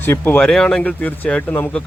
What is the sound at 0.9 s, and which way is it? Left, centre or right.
Speech, left.